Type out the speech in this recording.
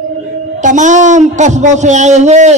तमाम कस्बों से आए हुए।